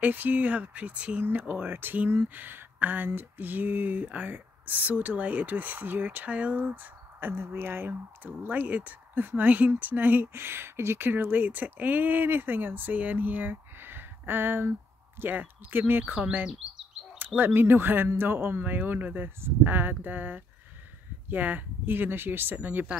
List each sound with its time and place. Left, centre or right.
0.0 s speech: right
1.5 s speech: right
17.4 s speech: right